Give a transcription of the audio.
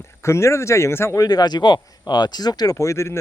금년에도 제가 영상 올려가지고 지속적으로 보여드리는.